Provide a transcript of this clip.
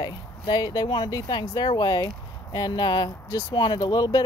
They want to do things their way, and just wanted a little bit.